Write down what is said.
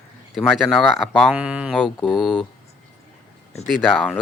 ဒီမှာကျွန်တော်ကအပေါင်းငုတ်ကိုသိတာအောင်လို့။